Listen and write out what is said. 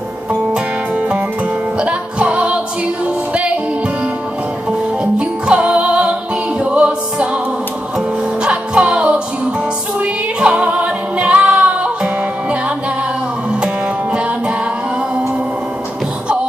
But I called you baby, and you called me your song. I called you sweetheart, and now, now, now, now, now.